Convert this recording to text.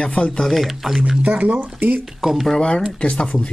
A falta de alimentarlo y comprobar que está funcionando.